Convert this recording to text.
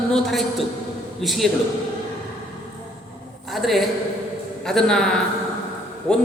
ಅನ್ನೋ ಥರ ಇತ್ತು ವಿಷಯಗಳು. ಆದರೆ ಅದನ್ನು.